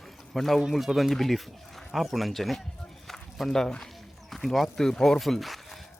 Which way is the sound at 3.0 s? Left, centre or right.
Centre.